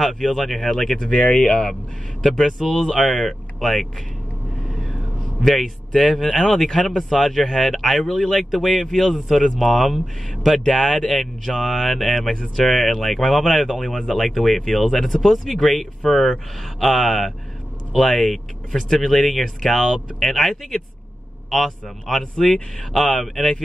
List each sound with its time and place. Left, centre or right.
0.0 s speech: centre
1.0 s speech: left
1.4 s speech: centre
5.4 s speech: centre
22.2 s speech: centre
23.1 s speech: centre